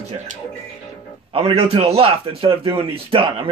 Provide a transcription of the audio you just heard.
Here. I'm going to go to the left instead of doing the stun. I'm